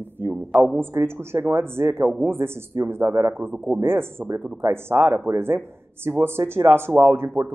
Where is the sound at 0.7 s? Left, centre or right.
Right.